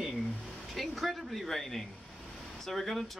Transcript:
Incredibly raining. So we're going to